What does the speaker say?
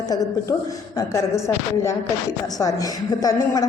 ತೆಗೆದ್ಬಿಟ್ಟು ಕರ್ಗಸಕ್ಕೆ ಇಡಾಕತ್ತಿ, ಸಾರಿ, ತಣ್ಣಗೆ.